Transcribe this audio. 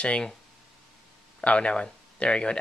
Oh, no, there you go. It